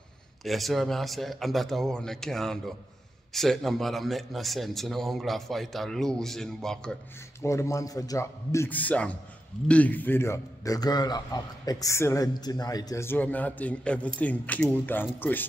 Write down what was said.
Yuh see wah mi a seh? And dat a wah unu cyaan do. So it nuh bother mek no sense. Unu only a fight a losing battle. How di man fi drop big song, big video. Di girl a act excellent inna it. Yuh see wah mi a think? Everything cute and crisp.